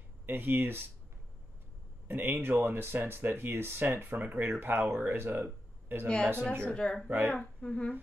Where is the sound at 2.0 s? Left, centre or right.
Right.